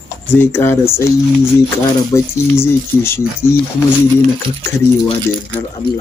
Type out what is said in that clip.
Zai ƙara tsayi, zai ƙara baƙi, zai ke sheƙi, kuma zai daina kakkaryewa da yardar Allah.